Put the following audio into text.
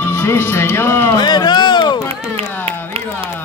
Sí, señor. ¡Bueno! ¡Viva la patria! ¡Viva!